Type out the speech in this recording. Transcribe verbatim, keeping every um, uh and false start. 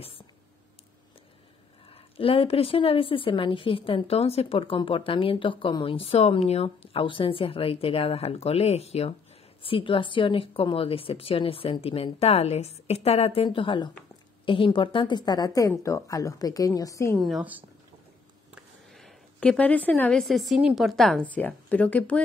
La depresión a veces se manifiesta entonces por comportamientos como insomnio, ausencias reiteradas al colegio, situaciones como decepciones sentimentales, estar atentos a los, es importante estar atento a los pequeños signos que parecen a veces sin importancia, pero que pueden